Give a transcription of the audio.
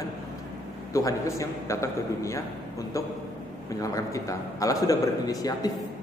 Tuhan Yesus yang datang ke dunia untuk menyelamatkan kita. Allah sudah berinisiatif.